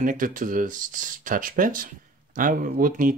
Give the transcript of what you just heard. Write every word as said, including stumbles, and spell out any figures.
Connected to the touchpad. I would need